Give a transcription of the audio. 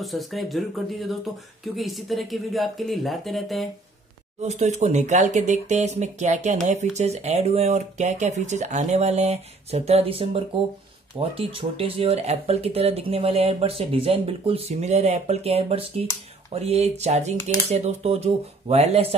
Subscribe जरूर कर दीजिए दोस्तों, क्योंकि इसी तरह के वीडियो आपके लिए लाते रहते हैं। दोस्तों इसको निकाल के देखते हैं इसमें क्या क्या नए फीचर्स ऐड हुए हैं और क्या क्या फीचर्स आने वाले हैं 17 दिसंबर को। बहुत ही छोटे से और एप्पल की तरह दिखने वाले एयरबड्स है, डिजाइन बिल्कुल सिमिलर है एप्पल के एयरबड्स की। और ये चार्जिंग केस है दोस्तों जो वायरलेस।